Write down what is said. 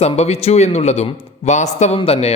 സംഭവിച്ചു എന്നുള്ളതും വാസ്തവം തന്നെ.